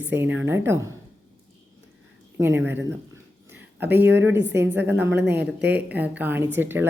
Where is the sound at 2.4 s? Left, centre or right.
Centre.